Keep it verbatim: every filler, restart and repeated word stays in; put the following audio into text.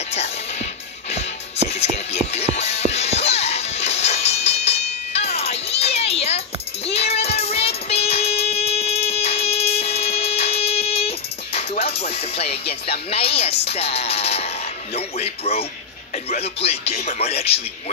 Tell him. Says it's gonna be a good one. Oh, yeah! Year of the Rigby! Who else wants to play against the master? No way, bro. I'd rather play a game I might actually win.